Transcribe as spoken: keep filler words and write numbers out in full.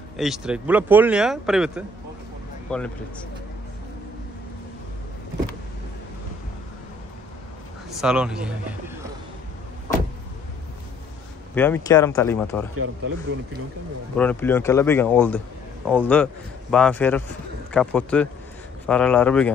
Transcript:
H-Track. Bular polni ya, privati? Polni privati. Saloniga ham gap. Bu ham ikki yarim talik motori. Ikki yarim talik, broneplyonka. Broneplyonkalar bo'lgan oldi. Oldi bamferi, kapoti, faralari bo'lgan.